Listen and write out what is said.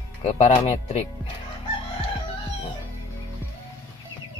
Ke parametrik. Nah.